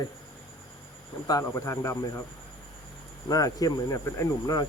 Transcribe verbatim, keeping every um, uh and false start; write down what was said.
น้ำตาลออกไปทางดำเลยครับ หน้าเข้มเลยเนี่ย เป็นไอ้หนุ่มหน้า